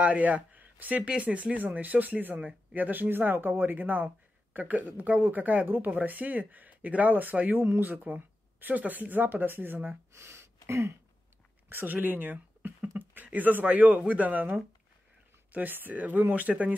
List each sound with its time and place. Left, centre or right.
0.0 s speech: right
9.8 s speech: right
11.7 s speech: right